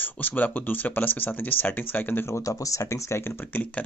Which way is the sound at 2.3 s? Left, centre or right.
Left.